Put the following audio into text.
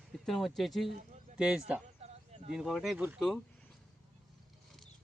విత్తనం వచ్చేసి తేజ్తా. దీనికి ఒకటే గుర్తు.